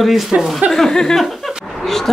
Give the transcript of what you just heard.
Ristova.